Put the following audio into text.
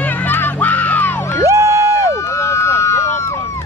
Woo!